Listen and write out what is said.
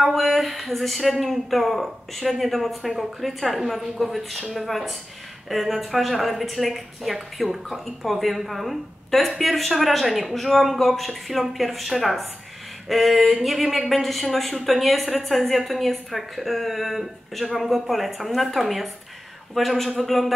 Ze średnie do mocnego krycia i ma długo wytrzymywać na twarzy, ale być lekki jak piórko. I powiem Wam, to jest pierwsze wrażenie. Użyłam go przed chwilą pierwszy raz. Nie wiem, jak będzie się nosił, to nie jest recenzja, to nie jest tak, że Wam go polecam. Natomiast uważam, że wygląda